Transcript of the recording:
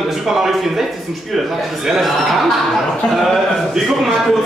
Super Mario 64 ist ein Spiel, das ist relativ bekannt. Wir gucken mal kurz.